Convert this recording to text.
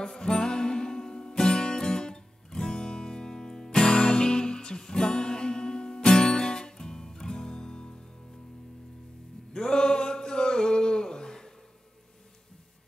Find. I need to find. No.